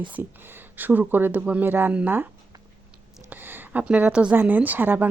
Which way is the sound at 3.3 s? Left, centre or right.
Right.